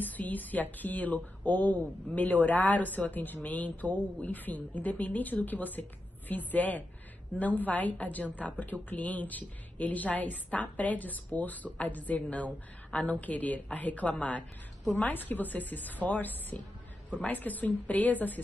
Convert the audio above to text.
Isso, isso e aquilo, ou melhorar o seu atendimento, ou enfim, independente do que você fizer, não vai adiantar, porque o cliente, ele já está predisposto a dizer não, a não querer, a reclamar. Por mais que você se esforce, por mais que a sua empresa se